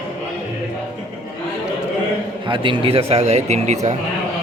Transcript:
हा दिंडीचा साज आहे, दिंडीचा.